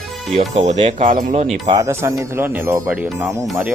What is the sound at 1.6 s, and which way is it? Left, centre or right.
Speech, centre.